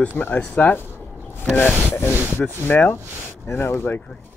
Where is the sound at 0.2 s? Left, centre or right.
Left.